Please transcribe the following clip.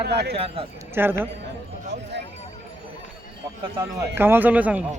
चार दात. पक्का चालू आहे. कामाला चालू आहे चांगलं.